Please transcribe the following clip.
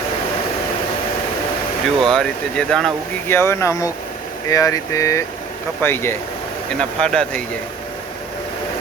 જુઓ, આ રીતે જે દાણા ઉગી ગયા હોય ને અમુક, એ આ રીતે કપાઈ જાય, એના ફાડા થઈ જાય.